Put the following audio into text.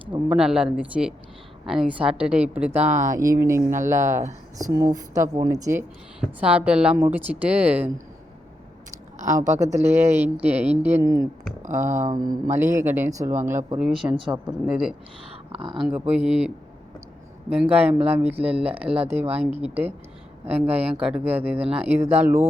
ரொம்ப நல்லா இருந்துச்சு. அன்றைக்கி சாட்டர்டே இப்படி தான் ஈவினிங் நல்லா ஸ்மூத்தாக போணுச்சு. சாப்பிட்டு எல்லாம் முடிச்சுட்டு பக்கத்துலேயே இந்தியன் மளிகை கடைன்னு சொல்லுவாங்கள்ல, ப்ரொவிஷன் ஷாப் இருந்தது. அங்கே போய் வெங்காயமெல்லாம் வீட்டில் இல்லை, எல்லாத்தையும் வாங்கிக்கிட்டு வெங்காயம், கடுகு, அது இதெல்லாம். இதுதான் லோ.